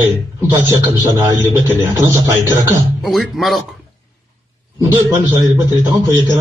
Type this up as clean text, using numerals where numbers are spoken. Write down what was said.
N fa Siaka nu sa na yire gbɛtɛ nɛ, a tan sa fa yɛtɛ raka. Oui, Maroc. Nde fa nu sa na yire gbɛtɛ nɛ, tan fa yɛtɛ.